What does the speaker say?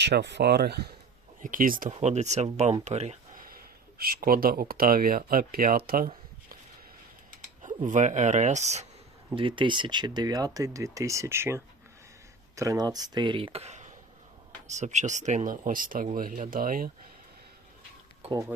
Фари, який знаходиться в бампері. Шкода Octavia A5 VRS 2009-2013 рік. Запчастина ось так виглядає. Кого